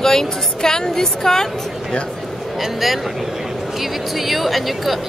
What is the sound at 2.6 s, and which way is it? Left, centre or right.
Speech, centre.